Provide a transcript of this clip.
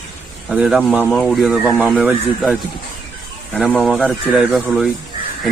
അത് കഴിഞ്ഞിട്ട് അമ്മാമ്മ ഓടി വന്നപ്പോൾ അമ്മാമ്മയെ വലിച്ച് താഴ്ത്തിട്ടു. അങ്ങനെ അമ്മാമ്മ കരച്ചിലായി ബഹളമായി.